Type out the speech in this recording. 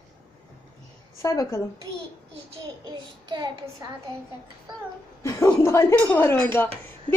Say bakalım. 1, 2, 3, 4, 5, 6, 7, 8, 10. 10 tane mi var orada?